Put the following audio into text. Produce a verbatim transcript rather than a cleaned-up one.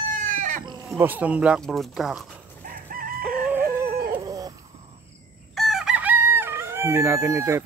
Boston Black Broodcock. Hindi natin ite